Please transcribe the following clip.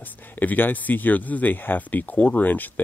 If you guys see here, this is a hefty 1/4 inch thick.